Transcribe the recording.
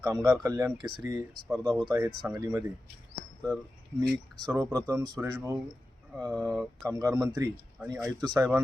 कामगार कल्याण केसरी स्पर्धा होत आहेत सांगलीमध्ये. तर मी सर्वप्रथम सुरेशभाऊ, कामगार मंत्री आणि आयुक्त साहेबांना.